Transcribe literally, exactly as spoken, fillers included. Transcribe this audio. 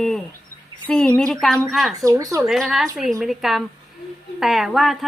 สี่ มิลลิกรัมค่ะ สูงสุดเลยนะคะ สี่ มิลลิกรัม แต่ว่าถ้า